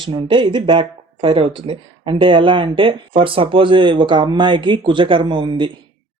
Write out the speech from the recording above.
ఉంటే ఇది back fire అవుతుంది. అంటే ఎలా అంటే, ఫర్ సపోజ్ ఒక అమ్మాయికి కుజకర్మ ఉంది.